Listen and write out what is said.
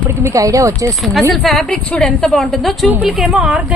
ఇప్పటికి మీకు ఐడియా వచ్చేస్తుంది. అసలు ఫ్యాబ్రిక్ చూడు ఎంత బాగుంటుందో. చూపులకేమో.